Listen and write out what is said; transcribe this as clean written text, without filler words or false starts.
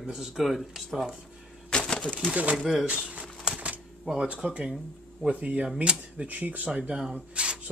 This is good stuff. But keep it like this while it's cooking with the meat, the cheek side down, so.